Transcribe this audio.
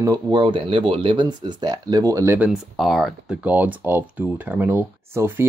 World and level 11s is that level 11s are the gods of Duel Terminal. Sophia.